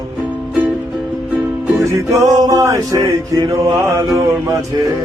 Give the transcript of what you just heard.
খুঁজি তোমায় সেই ক্ষীণ আলোর মাঝে।